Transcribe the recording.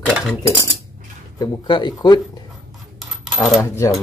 Buka cantik. Kita buka ikut arah jam.